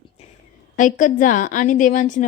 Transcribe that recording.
ऐकत जा आणि देवांची.